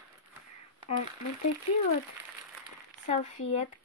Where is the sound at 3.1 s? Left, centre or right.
Centre.